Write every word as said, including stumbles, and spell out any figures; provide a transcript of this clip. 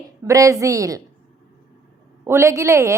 Brazil. உலகிலேயே.